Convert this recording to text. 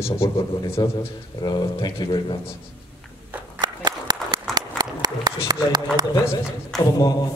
Support गर्नुहुनेछ र thank you very much. सुशीललाई all the best. अब म।